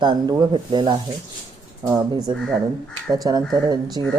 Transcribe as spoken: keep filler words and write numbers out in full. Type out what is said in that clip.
तांदूळ घेतलेला आहे भिजत घालून. त्याच्यानंतर जिरं.